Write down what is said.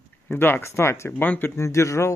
Да, кстати, бампер не держал.